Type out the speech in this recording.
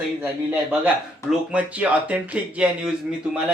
सही झालेली आहे. बघा, लोकमतची ऑथेंटिक जी आहे न्यूज मी तुम्हाला.